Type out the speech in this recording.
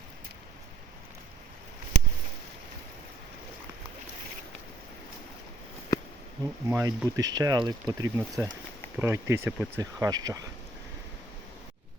Ну, мають бути ще, але потрібно це пройтися по цих хащах.